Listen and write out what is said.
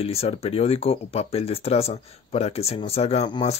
Utilizar periódico o papel de estraza para que se nos haga más